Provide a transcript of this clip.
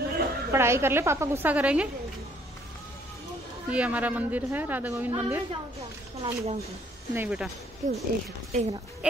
पढ़ाई कर ले, पापा गुस्सा करेंगे। ये हमारा मंदिर है, राधा गोविंद मंदिर। नहीं बेटा। क्यों? एक।